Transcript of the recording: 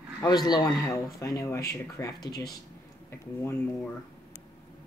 I was low on health. I know I should have crafted just like one more.